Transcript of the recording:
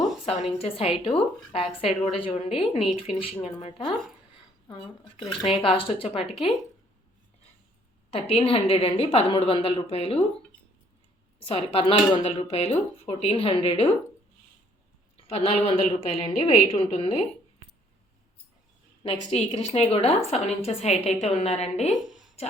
7 inches height. Back side కూడా చూడండి, neat finishing అనమాట. కృష్ణయ్య కాస్ట్ వచ్చేపాటికి 1300 అండి, 1300 రూపాయలు, సారీ, 1400 రూపాయలు, 1400, 1400 రూపాయలు అండి. వెయిట్ ఉంటుంది. నెక్స్ట్ ఈ కృష్ణయ్య కూడా 7 ఇంచెస్ హైట్ అయితే ఉన్నారండి.